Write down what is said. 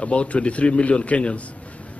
About 23 million Kenyans.